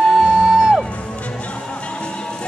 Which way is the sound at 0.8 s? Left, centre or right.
Left.